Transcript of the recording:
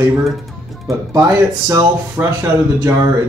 Flavor, but by itself, fresh out of the jar,